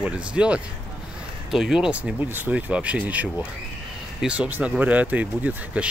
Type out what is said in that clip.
Сделать, то Urals не будет стоить вообще ничего. И, собственно говоря, это и будет.